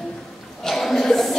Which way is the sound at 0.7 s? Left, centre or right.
Centre.